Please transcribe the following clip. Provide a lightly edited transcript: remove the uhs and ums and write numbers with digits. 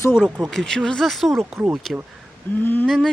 40 років чи вже за 40 років не.